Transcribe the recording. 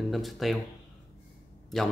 Kingdom Steel. Dòng.